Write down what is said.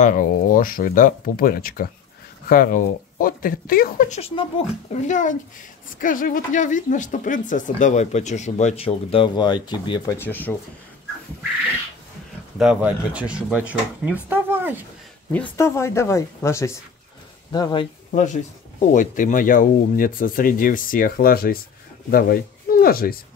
Хорошую, да, пупырочка? Вот ты хочешь на бок? Глянь, скажи, вот я видно, что принцесса. Давай почешу бочок, давай тебе почешу. Давай почешу бочок. Не вставай, не вставай, давай, ложись. Давай, ложись. Ой, ты моя умница среди всех, ложись. Давай, ну ложись.